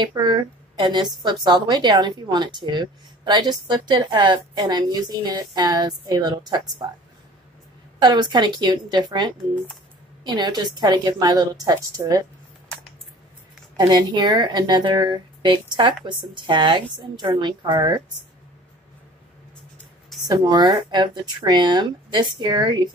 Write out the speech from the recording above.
Paper, and this flips all the way down if you want it to, but I just flipped it up and I'm using it as a little tuck spot. Thought it was kind of cute and different, and you know, just kind of give my little touch to it. And then here, another big tuck with some tags and journaling cards. Some more of the trim. This here, you